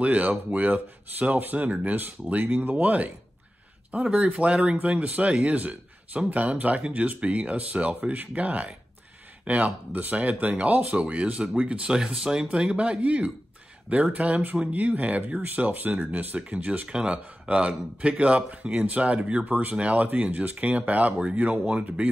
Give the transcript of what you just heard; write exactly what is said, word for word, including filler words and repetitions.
Live with self-centeredness leading the way. It's not a very flattering thing to say, is it? Sometimes I can just be a selfish guy. Now, the sad thing also is that we could say the same thing about you. There are times when you have your self-centeredness that can just kinda, uh, pick up inside of your personality and just camp out where you don't want it to be.